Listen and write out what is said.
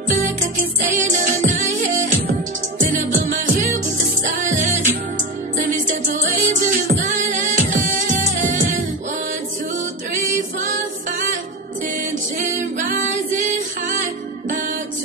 Feel like I can stay another night here. Then I blow my hair with the silence. Let me step away, feeling violent. 1, 2, 3, 4, 5. Tension rising high. About